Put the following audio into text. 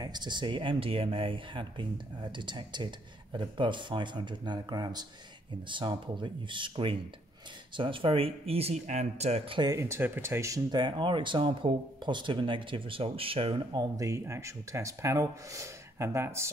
Ecstasy, MDMA had been detected at above 500 nanograms in the sample that you've screened. So that's very easy and clear interpretation. There are example positive and negative results shown on the actual test panel, and that's